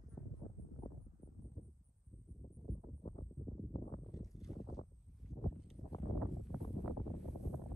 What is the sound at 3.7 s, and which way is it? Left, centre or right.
Clip-clop, left.